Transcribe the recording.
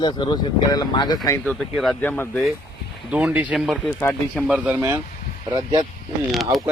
सर्व शेतकऱ्याला मागं सांगितलं होतं की राज्यामध्ये 2 डिसेंबर ते 7 डिसेंबर दरम्यान राज्यात अवकाळी.